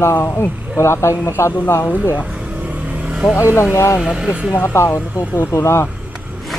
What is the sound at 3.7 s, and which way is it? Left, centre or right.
Speech, left.